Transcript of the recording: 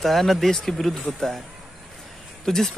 है, न देश के विरुद्ध होता है। तो जिस